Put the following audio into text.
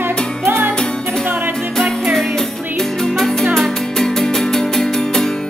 Having fun. Never thought I'd live vicariously through my son.